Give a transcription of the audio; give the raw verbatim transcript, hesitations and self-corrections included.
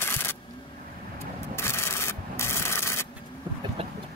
(no speech)